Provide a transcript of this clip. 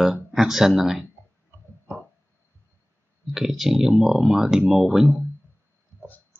Action ហ្នឹងហើយ។ OK ជាងយើងមក demo វិញ។